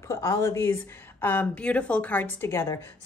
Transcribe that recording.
Put all of these beautiful cards together.